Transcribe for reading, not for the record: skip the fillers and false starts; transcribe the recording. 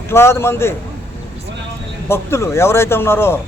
లక్షలాది మంది భక్తులు ఎవరైతే ఉన్నారో.